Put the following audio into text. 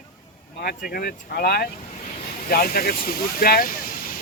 মাছ এখানে ছাড়ায়, জালটাকে সুগুর দেয়।